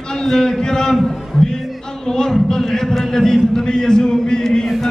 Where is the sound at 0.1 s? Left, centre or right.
Centre.